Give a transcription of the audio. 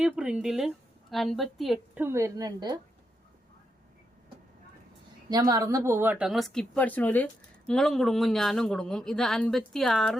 ഈ പ്രിന്റിൽ 58ഉം വരുന്നുണ്ട്. ഞാൻ മറന്നു പോവാട്ടോ. നിങ്ങൾ സ്കിപ്പ് അടിച്ചോല് നിങ്ങളും കുടുങ്ങും ഞാനും കുടുങ്ങും. ഇത് 56.